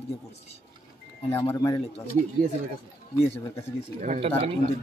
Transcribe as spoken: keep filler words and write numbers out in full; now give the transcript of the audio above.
গিয়ে পড়ছি, নাহলে আমার মেরে লইতো। বিএসএফ এর কাছে বিএসএফ এর কাছে গেছি, তার।